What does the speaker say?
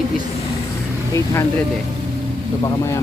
Is 800 eh. So baka maya.